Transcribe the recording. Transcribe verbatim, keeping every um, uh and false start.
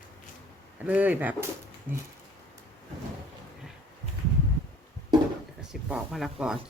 เลยแบบนี้ ก็สิปอกมะละกอ